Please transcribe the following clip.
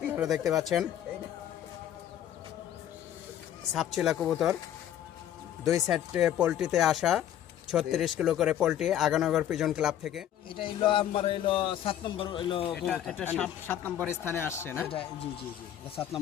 আপনারা দেখতে পাচ্ছেন সাপচিলা কবুতর, দুই সেট পোলট্রিতে আসা, 36 কিলো করে poultry, Aganagar pigeon club থেকে। এটা হইলো আমার হইলো 7 নম্বর হইলো। এটা 7 নম্বর স্থানে আসছে না? এটা জি জি জি, এটা 7 নম্বর।